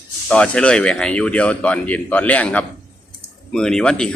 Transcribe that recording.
ต่อเฉลยไว้ให้อยู่เดียวตอนเย็นตอนแรงครับ มื้อนี้วันที่